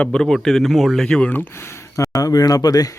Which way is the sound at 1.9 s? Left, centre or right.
Left.